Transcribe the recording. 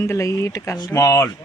Light colour. Small.